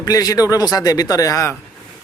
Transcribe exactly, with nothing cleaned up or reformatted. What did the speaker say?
Plane শিটের উপরে মুছা দে ভিতরে, হ্যাঁ।